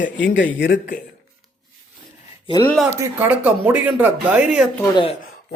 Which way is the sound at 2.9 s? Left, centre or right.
Centre.